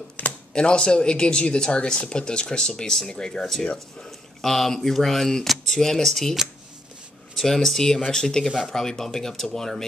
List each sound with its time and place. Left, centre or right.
0.5 s speech: centre
7.3 s speech: centre